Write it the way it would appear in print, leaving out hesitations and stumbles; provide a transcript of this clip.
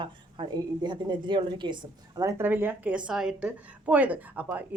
ഇദ്ദേഹത്തിനെതിരെയുള്ളൊരു case. അതാണ് ഇത്ര വലിയ കേസായിട്ട് പോയത്. അപ്പോൾ.